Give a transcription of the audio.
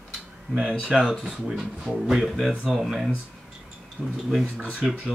Man, shout out to Sweden, for real. That's all, man. Put the link in the description.